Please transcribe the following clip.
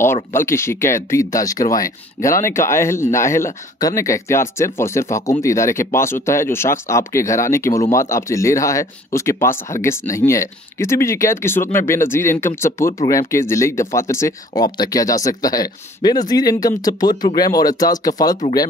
और बल्कि शिकायत भी दर्ज करवाएं। घराने का अहल नाअहल करने का इख्तियार सिर्फ और सिर्फ हुकूमती इदारे के पास होता है। जो शख्स आपके घराने की मालूमात आपसे ले रहा है उसके पास हरगिज़ नहीं है। किसी भी शिकायत की सूरत में बेनज़ीर income support programme के ज़िले दफातर से राब्ता किया जा सकता है। बेनज़ीर income support programme और एहसास कफ़ालत प्रोग्राम।